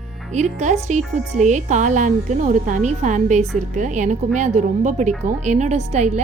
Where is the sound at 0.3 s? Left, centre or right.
Right.